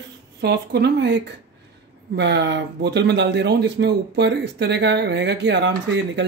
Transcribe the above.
Sauce को ना मैं एक बोतल में डाल दे रहा हूँ जिसमें ऊपर इस तरह का रहेगा कि आराम से ये निकल।